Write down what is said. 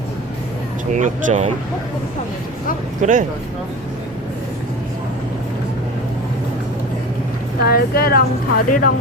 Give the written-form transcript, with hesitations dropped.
정육점. 그래. 날개랑 다리랑.